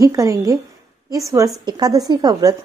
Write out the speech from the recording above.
करेंगे। इस वर्ष एकादशी का व्रत।